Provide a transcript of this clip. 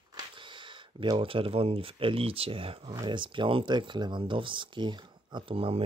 Biało-czerwoni w elicie. O, jest Piątek, Lewandowski, a tu mamy